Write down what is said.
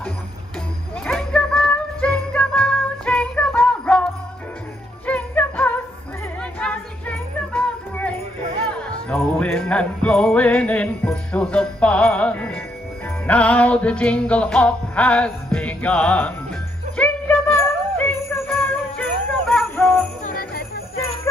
Jingle bell, jingle bell, jingle bell rock. Jingle bells swing and jingle bells ring. Snowing and blowing in bushels of fun. Now the jingle hop has begun. Jingle bell, jingle bell, jingle bell rock.